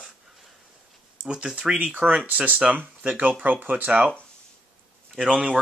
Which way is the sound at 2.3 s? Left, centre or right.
Right.